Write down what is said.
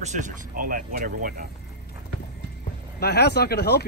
Scissors, all that, whatever, whatnot. My hat's not gonna help you.